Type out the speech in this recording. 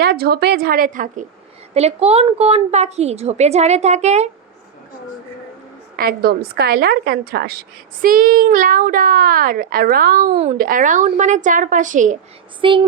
এরা ঝোপে ঝাড়ে থাকে। তাহলে কোন কোন পাখি ঝোপে ঝাড়ে থাকে? একদম, skylark and thrush. Sing louder around, around মানে চারপাশে, সিং।